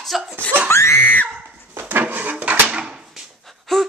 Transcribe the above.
So.